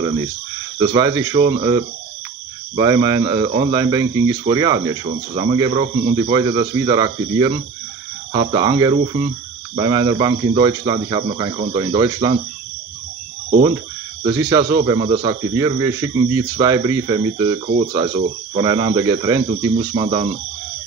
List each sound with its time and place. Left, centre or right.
0.7 s speech: centre
14.2 s speech: centre